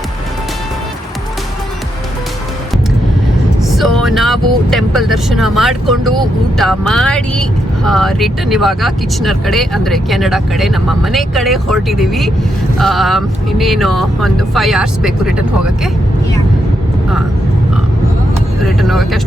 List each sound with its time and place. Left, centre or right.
3.6 s speech: centre
18.6 s speech: centre